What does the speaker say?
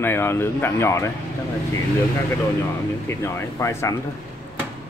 Này là nướng dạng nhỏ đấy, chắc là chỉ nướng các cái đồ nhỏ, miếng thịt nhỏ ấy, khoai sắn thôi.